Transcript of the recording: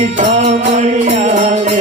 સામળિયાને.